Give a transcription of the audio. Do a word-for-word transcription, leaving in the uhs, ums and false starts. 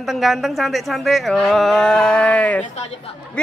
Ganteng-ganteng, cantik-cantik. Oi. Biasa aja, Pak.